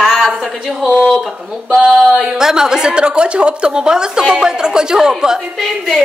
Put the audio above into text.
Casa, troca de roupa, toma um banho. Ué, mas você trocou de roupa, tomou banho, você tomou banho e trocou de roupa? Você entendeu?